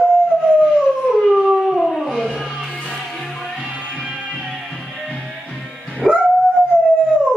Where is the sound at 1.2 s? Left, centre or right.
Centre.